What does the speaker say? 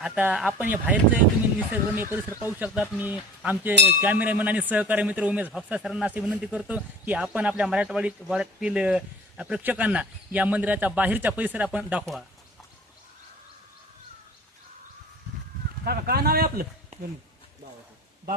आता आपण या बाहेरचे तुम्ही निसर्गरम्य परिसर पाहू शकतात. मी आमचे कॅमेरामॅन आणि सहकारी मित्र उमेश भापसा सरांना असे विनंती करतो की आपण आपल्या मराठवाडीतील प्रेक्षकांना या मंदिराचा बाहेरचा परिसर आपण दाखवा. काका, काय नाव आहे आपलं?